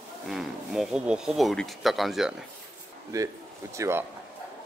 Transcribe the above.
うん、もうほぼほぼ売り切った感じやね。で、うちは。